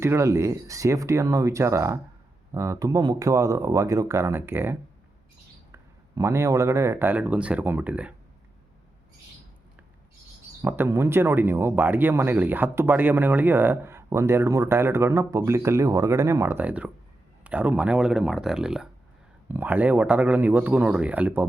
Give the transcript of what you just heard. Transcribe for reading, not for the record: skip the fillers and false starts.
ಸಿಟಿಗಳಲ್ಲಿ ಸೇಫ್ಟಿ ಅನ್ನೋ ವಿಚಾರ ತುಂಬ ಮುಖ್ಯವಾಗಿರೋ ಕಾರಣಕ್ಕೆ ಮನೆಯ ಒಳಗಡೆ ಟಾಯ್ಲೆಟ್ ಬಂದು ಸೇರ್ಕೊಂಡ್ಬಿಟ್ಟಿದೆ. ಮತ್ತು ಮುಂಚೆ ನೋಡಿ ನೀವು ಬಾಡಿಗೆ ಮನೆಗಳಿಗೆ, 10 ಬಾಡಿಗೆ ಮನೆಗಳಿಗೆ ಒಂದು ಎರಡು ಮೂರು ಟಾಯ್ಲೆಟ್ಗಳನ್ನ ಪಬ್ಲಿಕ್ಕಲ್ಲಿ ಹೊರಗಡೆನೇ ಮಾಡ್ತಾಯಿದ್ರು. ಯಾರೂ ಮನೆ ಒಳಗಡೆ ಮಾಡ್ತಾ ಇರಲಿಲ್ಲ. ಹಳೆಯ ವಠಾರಗಳನ್ನು ಇವತ್ತಿಗೂ ನೋಡಿರಿ, ಅಲ್ಲಿ.